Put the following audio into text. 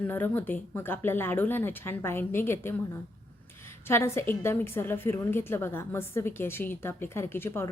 नरम होते, मग आपल्या लाडूला ना छान बाइंडिंग येते म्हणून. छान असं एकदा मिक्सरला फिरवून घेतलं बघा, मस्तपैकी अशी इथं आपली खारकीची पावडर.